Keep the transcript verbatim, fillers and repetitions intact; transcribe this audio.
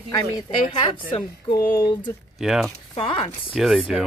I mean, they have some gold Yeah. fonts. Yeah, they do.